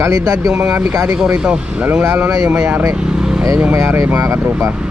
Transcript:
Kalidad yung mga mekaniko rito, lalong-lalo na yung may-ari. Ayan yung may-ari, mga katropa.